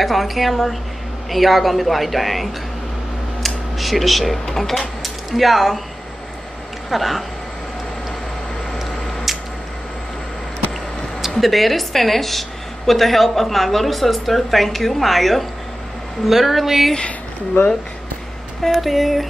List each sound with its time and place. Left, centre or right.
0.0 s a woman's voice: centre
3.4 s a sound: centre
4.5 s speech: centre
5.0 s a sound: centre
6.9 s a woman's voice: centre
11.3 s a woman's voice: centre
17.6 s speech: left
18.6 s a woman's voice: centre